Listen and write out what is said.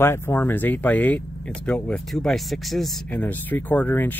Platform is 8x8. It's built with 2x6s and there's 3/4 inch